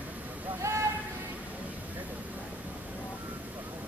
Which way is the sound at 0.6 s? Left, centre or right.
Right.